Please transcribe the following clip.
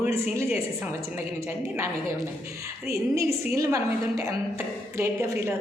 3 సీన్లు చేసేసాం వచ్చిన దగ్గర నుంచి, అన్నీ నా మీదే ఉన్నాయి. అది ఎన్ని సీన్లు మన మీద ఉంటే అంత గ్రేట్గా ఫీల్.